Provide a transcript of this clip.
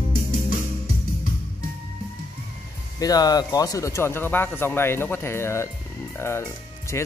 Bây giờ có sự lựa chọn cho các bác, dòng này nó có thể chế.